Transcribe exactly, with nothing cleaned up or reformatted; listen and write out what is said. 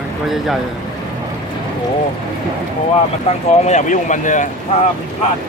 ตัวใหญ่ โอ้เพราะว่ามันตั้งท้องไม่อยากไปยุ่งมันเลยถ้าผิดพลาด